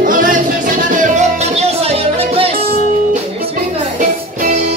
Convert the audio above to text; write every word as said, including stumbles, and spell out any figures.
Alright, here's another vote Manyosa, your request. Here's request.